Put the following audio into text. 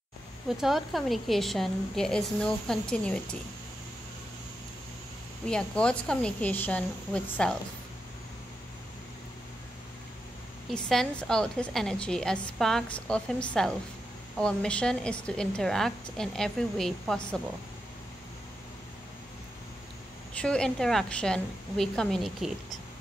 Without communication, there is no continuity. We are God's communication with self. He sends out his energy as sparks of himself. Our mission is to interact in every way possible. Through interaction, we communicate.